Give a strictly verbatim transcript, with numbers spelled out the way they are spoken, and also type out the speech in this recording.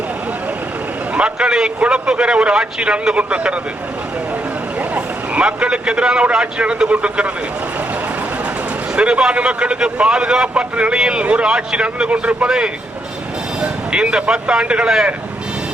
மக்களை குழப்புகிற ஒரு ஆட்சி நடந்து கொண்டிருக்கிறது. மக்களுக்கு எதிரான ஒரு ஆட்சி நடந்து கொண்டிருக்கிறது. சிறுபான்மை மக்களுக்கு பாதுகாப்பற்ற நிலையில் ஒரு ஆட்சி நடந்து கொண்டிருப்பதை இந்த பத்தாண்டுகளை.